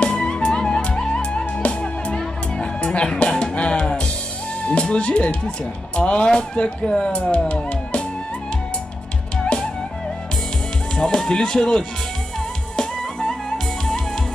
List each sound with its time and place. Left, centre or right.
0.0 s music: left
4.6 s speech: left
11.0 s speech: centre
12.7 s music: centre